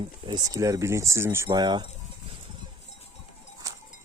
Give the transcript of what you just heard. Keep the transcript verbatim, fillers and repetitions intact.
Eskiler bilinçsizmiş bayağı.